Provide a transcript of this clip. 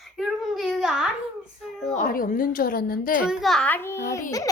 여러분들 여기 알이 있어요. 알이 없는 줄 알았는데 저희가 알이 맨날.